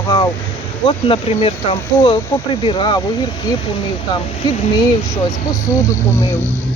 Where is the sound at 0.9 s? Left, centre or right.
Left.